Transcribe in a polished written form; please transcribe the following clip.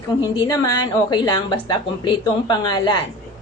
Kung hindi naman, okay lang basta kumpletong pangalan.